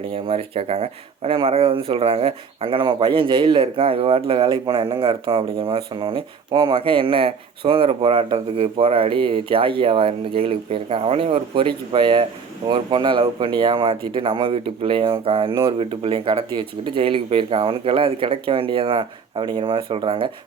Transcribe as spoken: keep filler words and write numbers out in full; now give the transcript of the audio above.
அப்படிங்கிற மாதிரி கேட்காங்க. உடனே மரகதம் வந்து சொல்கிறாங்க, அங்கே நம்ம பையன் ஜெயிலில் இருக்கான், இவன் வாட்டில் வேலைக்கு போனால் என்னங்க அர்த்தம் அப்படிங்கிற மாதிரி சொன்னோடனே, உன் மகன் என்ன சுதந்திர போராட்டத்துக்கு போராடி தியாகியாவா இருந்து ஜெயிலுக்கு போயிருக்கான், அவனே ஒரு பொறுக்கி பையன், ஒரு பொண்ணை லவ் பண்ணி ஏமாற்றிட்டு நம்ம வீட்டு பிள்ளையும் க இன்னொரு வீட்டு பிள்ளையும் கடத்தி வச்சுக்கிட்டு ஜெயிலுக்கு போயிருக்கான், அவனுக்கெல்லாம் அது கிடைக்க வேண்டியதான் அப்படிங்கிற மாதிரி சொல்கிறாங்க.